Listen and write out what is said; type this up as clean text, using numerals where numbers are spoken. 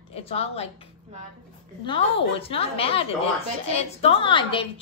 It's all like Matted. No, it's not matted. It's gone. It's gone. They've